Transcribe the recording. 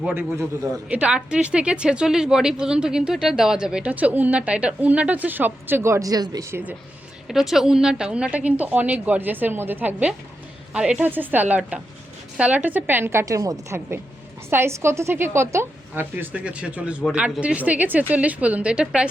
Body পর্যন্ত দেওয়া যাবে। এটা 38 থেকে 46 বডি পর্যন্ত কিন্তু এটা দেওয়া যাবে। এটা হচ্ছে উন্নাটা, এটা উন্নাটা হচ্ছে সবচেয়ে গর্জিয়াস বেশি। যে এটা হচ্ছে উন্নাটা, উন্নাটা কিন্তু অনেক গর্জিয়াসের মধ্যে থাকবে। আর এটা হচ্ছে স্যালাডটা, স্যালাডটা হচ্ছে প্যান কাটের মধ্যে থাকবে। সাইজ কত থেকে কত? 38 থেকে 46 বডি। 38 থেকে 46 পর্যন্ত। এটা প্রাইস।